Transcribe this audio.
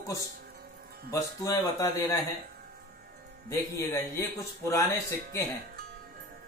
कुछ वस्तुएं बता दे रहे हैं, देखिएगा। ये कुछ पुराने सिक्के हैं।